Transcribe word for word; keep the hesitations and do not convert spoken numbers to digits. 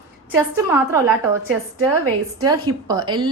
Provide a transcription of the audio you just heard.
Chest മാത്രമല്ല കേട്ടോ, chest, waste, hip.